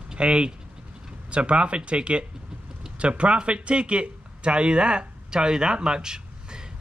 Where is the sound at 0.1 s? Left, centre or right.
Right.